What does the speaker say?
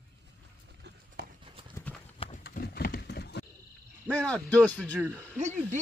Man, I dusted you. You did.